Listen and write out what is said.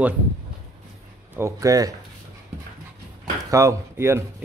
Luôn. Ok. Không, yên.